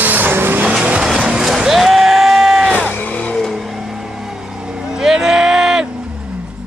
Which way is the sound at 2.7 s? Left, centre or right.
Left.